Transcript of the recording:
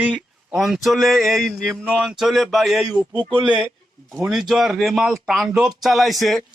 এই অঞ্চলে, এই নিম্ন অঞ্চলে বা এই উপকূলে ঘূর্ণিঝড় রেমাল তাণ্ডব চালাইছে।